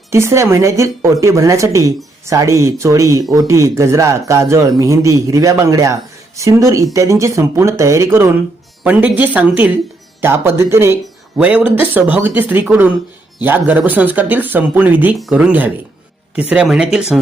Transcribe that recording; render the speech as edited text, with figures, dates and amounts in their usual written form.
तिसऱ्या महिन्यातील ओटी भरण्यासाठी साडी, चोळी, ओटी, गजरा, काजळ, मेहंदी, हिरव्या बांगड्या, सिंदूर इत्यादींची संपूर्ण तयारी करून पंडितजी सांगतील त्या पद्धतीने वयोवृद्ध सौभाग्यवती स्त्रीकडून या गर्भसंस्कारातील संपूर्ण विधी करून घ्यावे. तिसऱ्या महिन्यातील.